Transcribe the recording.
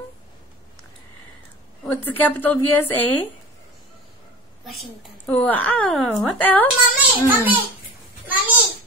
What's the capital of USA? Washington. Wow. What else? Mommy, mommy, mommy.